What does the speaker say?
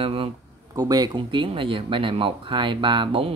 cô B con kiến là gì? Bên này 1 2 3 4.